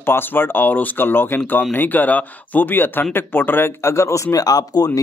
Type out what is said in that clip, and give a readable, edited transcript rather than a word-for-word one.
Password और उसका login काम नहीं कर रहा, वो भी ऑथेंटिक पोर्टल है। अगर उसमें आपको।